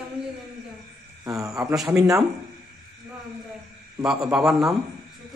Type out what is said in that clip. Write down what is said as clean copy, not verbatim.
হ্যাঁ, আপনার স্বামীর নাম? বাবার নাম?